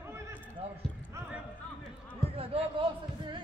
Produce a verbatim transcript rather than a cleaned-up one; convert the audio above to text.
Završi. Igraj, dobro, ofsajd je bio.